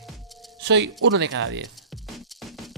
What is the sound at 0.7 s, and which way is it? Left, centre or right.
Speech, right.